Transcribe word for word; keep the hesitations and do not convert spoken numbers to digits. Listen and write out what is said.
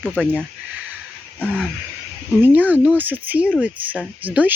У меня оно ассоциируется с.